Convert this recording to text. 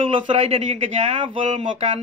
លោកស្រីអ្នកនាងកញ្ញាវិលមកកាន់